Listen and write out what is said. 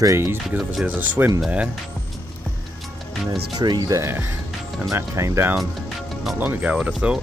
Trees, because obviously there's a swim there and there's a tree there, and that came down not long ago, I'd have thought.